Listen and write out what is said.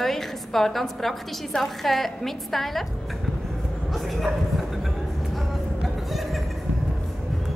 Euch ein paar ganz praktische Sachen mitzuteilen.